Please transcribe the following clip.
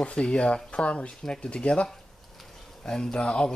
With the primaries connected together, and I